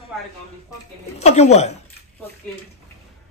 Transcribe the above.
Somebody gonna be fucking this. Fucking what? Fucking.